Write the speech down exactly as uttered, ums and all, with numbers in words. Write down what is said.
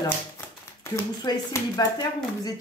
Que vous soyez célibataire ou vous étiez